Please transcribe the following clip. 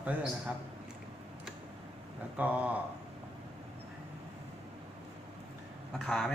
เตอร์นะครับ แล้วก็ ราคาไม่